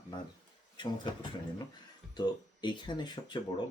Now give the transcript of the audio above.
আপনার চমৎকার প্রশ্নের জন্য। তো এইখানে সবচেয়ে বড়